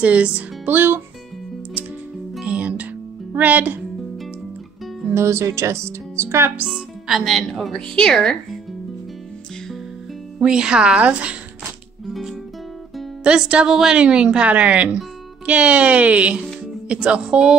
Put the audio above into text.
This is blue and red, and those are just scraps. And then over here, we have this double wedding ring pattern. Yay! It's a whole